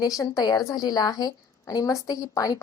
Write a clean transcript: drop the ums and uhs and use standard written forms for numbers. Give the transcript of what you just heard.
तयार झालेलं आहे आणि मस्त ही पाणी.